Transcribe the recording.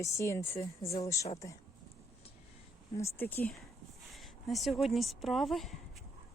Сіянці залишати. У нас такі на сьогодні справи.